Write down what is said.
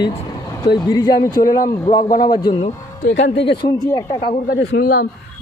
তো এই ব্রিজে আমি চলে এলাম ব্লগ বানাবার জন্য। তো এখান থেকে শুনছি, একটা কাকুর কাছে শুনলাম।